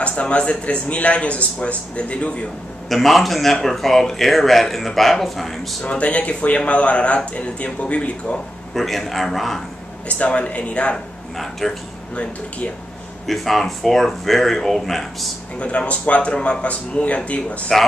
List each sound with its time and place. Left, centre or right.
0.0 s speech: left
2.9 s speech: centre
5.9 s speech: left
8.7 s speech: centre
10.0 s speech: left
11.6 s speech: centre
13.3 s speech: centre
15.6 s speech: left